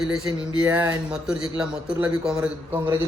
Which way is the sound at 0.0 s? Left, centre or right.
Centre.